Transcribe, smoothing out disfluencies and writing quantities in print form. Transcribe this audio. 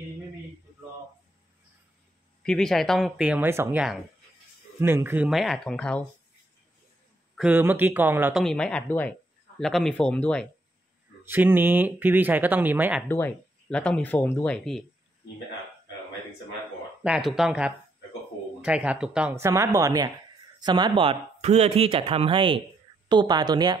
ไม่มีจุดรอง พี่วิชัยต้องเตรียมไว้สองอย่าง หนึ่งคือไม้อัดของเขา คือเมื่อกี้กองเราต้องมีไม้อัดด้วย แล้วก็มีโฟมด้วย ชิ้นนี้พี่วิชัยก็ต้องมีไม้อัดด้วย แล้วต้องมีโฟมด้วยพี่ มีไม้อัดหมายถึงสมาร์ทบอร์ด ได้ถูกต้องครับ แล้วก็โฟม ใช่ครับ ถูกต้องสมาร์ทบอร์ดเนี่ยสมาร์ทบอร์ดเพื่อที่จะทำให้ตู้ปลาตัวเนี้ย